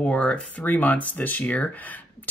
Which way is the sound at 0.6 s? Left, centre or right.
Left.